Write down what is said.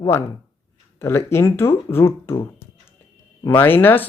One, তাহলে into root two minus.